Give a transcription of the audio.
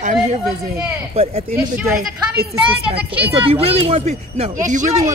I'm here visiting, but at the end of the day, it's disrespectful. And so if you really want people, no, if you really want